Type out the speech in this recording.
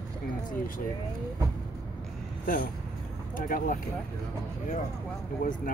And that's usually. So, I got lucky. Yeah. It was not.